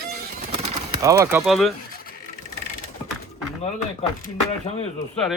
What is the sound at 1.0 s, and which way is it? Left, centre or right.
Speech, centre.